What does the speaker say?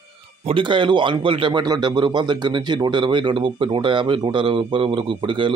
పొడికాయలు అన్క్వాలిటీ టమాటాలు 70 రూపాయల దగ్గర నుంచి 120, 130, 150, 160 రూపాయల వరకు పొడికాయలు.